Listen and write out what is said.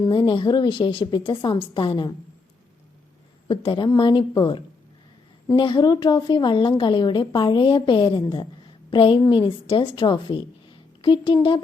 എന്ന് നെഹ്റു വിശേഷിപ്പിച്ച സംസ്ഥാനം? ഉത്തരം മണിപ്പൂർ. നെഹ്റു ട്രോഫി വള്ളംകളിയുടെ പഴയ പേരെന്ത്? Prime Minister's Trophy. Quit India.